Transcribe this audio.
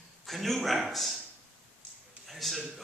Canoe racks. I said,